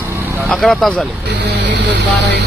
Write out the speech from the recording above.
11 तास झाले. 12.